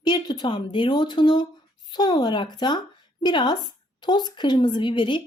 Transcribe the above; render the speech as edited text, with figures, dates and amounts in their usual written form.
Bir tutam dereotunu, son olarak da biraz toz kırmızı biberi.